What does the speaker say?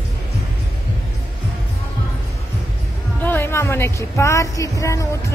Dole imamo neki parti trenutno.